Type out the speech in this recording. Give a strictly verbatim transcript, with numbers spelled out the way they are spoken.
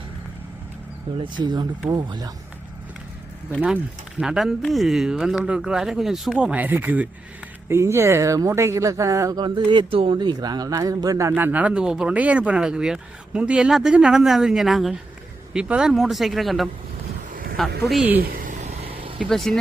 இவ்வளோ செய்து கொண்டு போகலாம். இப்போ நான் நடந்து வந்து கொண்டு இருக்கிறாலே கொஞ்சம் சுகமாக இருக்குது. இங்கே மூட்டைகளை க வந்து ஏற்றுவோம் நிற்கிறாங்க. நான் வேண்டாம், நான் நடந்து போக போகிறோம். ஏன் இப்போ நடக்கிறீங்க? முந்தி எல்லாத்துக்கும் நடந்து இங்கே நாங்கள் இப்போ தான் மோட்டர் சைக்கிளை கண்டோம். அப்படி இப்போ சின்ன.